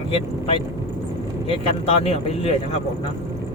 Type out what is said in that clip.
เฮ็ดไป เฮ็ดกันต่อเนื่องไปเรื่อยนะครับผมเนาะ